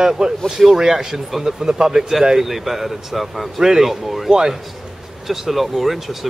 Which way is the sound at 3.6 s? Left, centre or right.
Centre.